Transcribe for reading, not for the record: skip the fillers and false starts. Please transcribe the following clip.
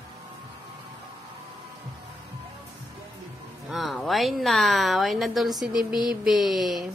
Ah, why na? Why na dulce ni Bibi?